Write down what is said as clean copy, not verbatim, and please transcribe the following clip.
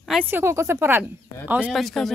Aí o senhor colocou separado. É, Olha os pés de caju.